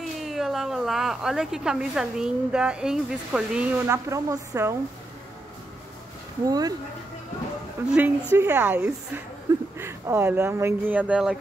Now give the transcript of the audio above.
Olá, olá! Olha que camisa linda em viscolinho na promoção por R$ 20. Olha a manguinha dela.